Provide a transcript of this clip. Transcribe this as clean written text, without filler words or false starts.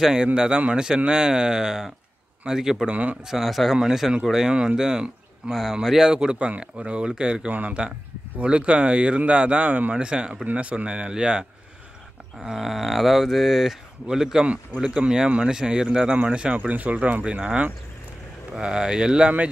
இருந்தால் தான் மனுஷன்னு மதிக்கப்படும். சக மனுஷன் கூடயும் வந்து மரியாதை கொடுப்பாங்க. ஒரு ஒழுக்கம் இருக்கவனை தான். ஒழுக்கம் இருந்தால் தான் அவன் மனுஷன் அப்படின்னு தான் சொன்னேன் இல்லையா? அதாவது ஒழுக்கம் ஏன் மனுஷன் இருந்தால் தான் மனுஷன் அப்படின்னு சொல்கிறோம் அப்படின்னா, இப்போ எல்லாமே.